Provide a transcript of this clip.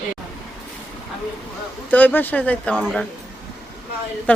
তো ওই বাসায় যাইতাম আমরা।